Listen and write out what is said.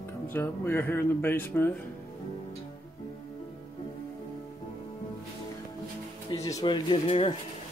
Comes up. We are here in the basement. Easiest way to get here.